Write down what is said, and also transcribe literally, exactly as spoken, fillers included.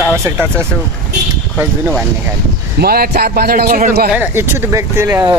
आवश्यकता छ, यसो खोजिदिनु भन्ने खाले। मलाई चार पाँचवटा गर्लफ्रेन्डको होइन, इच्छुक व्यक्तिले।